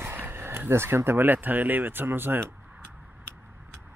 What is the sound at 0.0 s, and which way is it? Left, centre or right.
Speech, right.